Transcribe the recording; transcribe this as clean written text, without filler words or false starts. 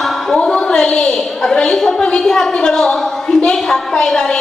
ಓದೋದ್ರಲ್ಲಿ ಅದರಲ್ಲಿ ಸ್ವಲ್ಪ ವಿದ್ಯಾರ್ಥಿಗಳು ಹಿಂದೇಟ್ ಹಾಕ್ತಾ ಇದ್ದಾರೆ.